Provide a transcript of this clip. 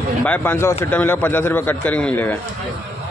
भाई 500 का छुट्टा मिलेगा, 50 रुपये कट करके मिलेगा।